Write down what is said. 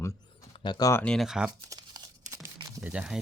แล้วก็นี่นะครับ เดี๋ยวจะให้